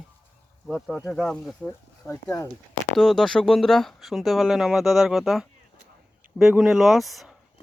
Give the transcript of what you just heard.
গত হাটে দাম গেছে 6 টাকা। তো দর্শক বন্ধুরা, শুনতে পারলেন আমার দাদার কথা, বেগুনে লস।